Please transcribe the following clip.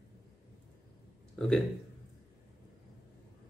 Okay.